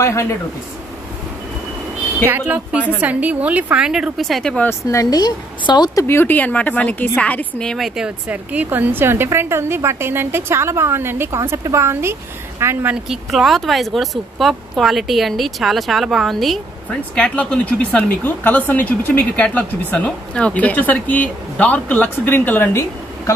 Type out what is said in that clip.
500 rupees. Catalogue pieces అండి. Only 500 rupees అయితే వస్తుందండి. సౌత్ బ్యూటీ అనమాట మనకి శారీస్ నేమ్ అయితే వచ్చేసరికి కొంచెం డిఫరెంట్ ఉంది, బట్ ఏంటంటే చాలా బాగుందండి, కాన్సెప్ట్ బాగుంది. అండ్ మనకి క్లాత్ వైజ్ కూడా సూపర్ క్వాలిటీ అండి, చాలా చాలా బాగుంది. ఫ్రెండ్స్, క్యాట్లాగ్ కొన్ని చూపిస్తాను మీకు, కలర్స్ అన్ని చూపించి మీకు క్యాట్లాగ్ చూపిస్తాను. ఇది వచ్చేసరికి dark Lux green colour అండి.